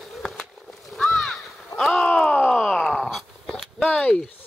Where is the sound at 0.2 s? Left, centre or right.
Centre.